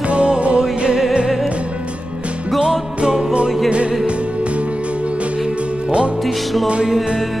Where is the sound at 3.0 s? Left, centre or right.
Right.